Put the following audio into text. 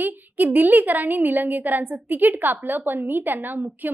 की दिल्लीकरांनी निलंगेकरांचं तिकीट कापलं, पण मी त्यांना मुख्य.